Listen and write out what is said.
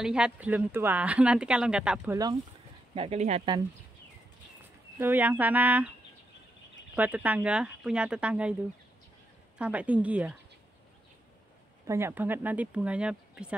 Lihat belum tua. Nanti kalau nggak tak bolong nggak kelihatan. Tuh yang sana buat tetangga, punya tetangga itu sampai tinggi ya. Banyak banget, nanti bunganya bisa.